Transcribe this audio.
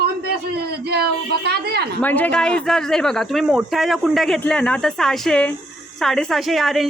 कम base जे बता दिया ना. म्हणजे काही जर हे बघा, तुम्ही मोठ्या ज्या कुंड्या घेतल्या ना, तर 600, 650 या रेंज.